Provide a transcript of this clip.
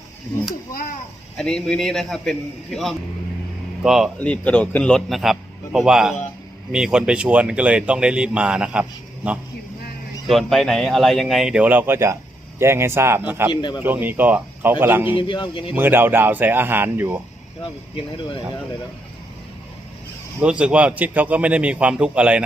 รู้สึกว่า อันนี้มื้อนี้นะครับเป็นพี่อ้อม ก็รีบกระโดดขึ้นรถนะครับ เพราะว่ามีคนไปชวนก็เลยต้องได้รีบมานะครับเนาะ หิวมากเลย ส่วนไปไหนอะไรยังไง เดี๋ยวเราก็จะแจ้งให้ทราบนะครับ ช่วงนี้ก็เขากำลัง กินพี่อ้อมกินให้ดู มือดาวๆใส่อาหารอยู่ พี่อ้อมกินให้ดูหน่อยพี่อ้อมเลยแล้ว รู้สึกว่าชิดเขาก็ไม่ได้มีความทุกข์อะไรนะ